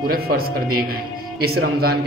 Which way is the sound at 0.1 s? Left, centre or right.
Right.